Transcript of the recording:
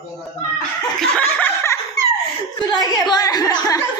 तुला घे. कोण?